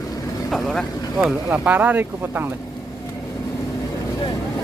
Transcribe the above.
Tolok lah. Oh, lah parah dari ku patang leh.